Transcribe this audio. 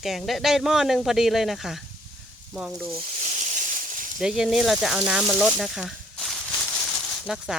แกงได้หม้อหนึ่งพอดีเลยนะคะ มองดู เดี๋ยวเย็นนี้เราจะเอาน้ำมาลดนะคะ รักษา